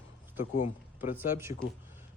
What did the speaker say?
В такому прицепчику.